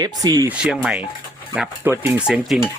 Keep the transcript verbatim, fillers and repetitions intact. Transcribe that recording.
FC เชียงใหม่นะครับตัวจริงเสียงจริง